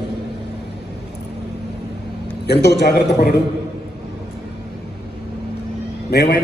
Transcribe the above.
ఎంతో జాగ్రత్త పరుడు. మేమైనా.